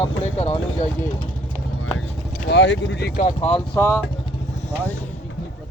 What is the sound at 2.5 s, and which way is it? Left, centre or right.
Speech, left.